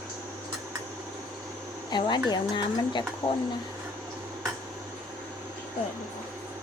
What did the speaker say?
แต่ว่าเดี๋ยวน้ำมันจะข้นนะ เปิดดู